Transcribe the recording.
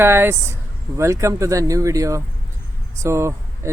Guys, welcome to the new video. So